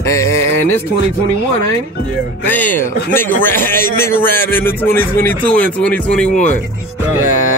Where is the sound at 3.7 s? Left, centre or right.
Left.